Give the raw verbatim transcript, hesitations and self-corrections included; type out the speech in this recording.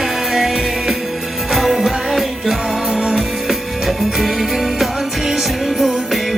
เอาไว้ก่อน แต่ต้องคุยกันตอนที่ฉันพูดไม่